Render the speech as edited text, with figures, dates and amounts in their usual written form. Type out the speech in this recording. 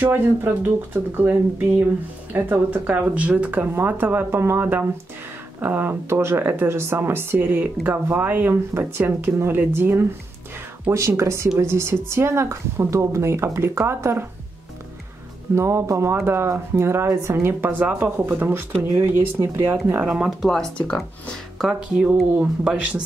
Еще один продукт от GlamBee. Это вот такая вот жидкая матовая помада. Тоже этой же самой серии Гавайи в оттенке 01. Очень красивый здесь оттенок, удобный аппликатор. Но помада не нравится мне по запаху, потому что у нее есть неприятный аромат пластика, как и у большинства.